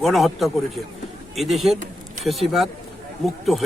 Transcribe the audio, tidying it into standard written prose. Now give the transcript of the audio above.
গণহত্যা করেছে। এদেশের ফেসিবাদ মুক্ত।